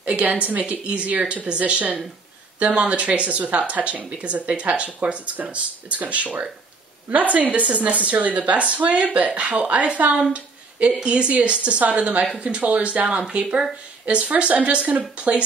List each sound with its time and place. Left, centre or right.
0.0 s a woman's voice: right